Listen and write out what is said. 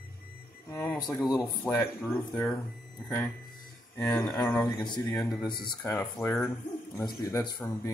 Almost like a little flat groove there, okay? And I don't know if you can see the end of this is kind of flared. And that's from being